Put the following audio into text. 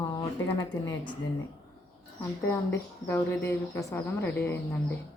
ఒట్టిగానే తినేయచ్చు దీన్ని. అంతే అండి, గౌరీదేవి ప్రసాదం రెడీ అయిందండి.